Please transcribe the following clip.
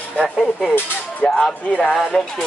อย่าอามพี่นะฮะเรื่องจริง